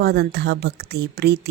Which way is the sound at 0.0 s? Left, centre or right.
Right.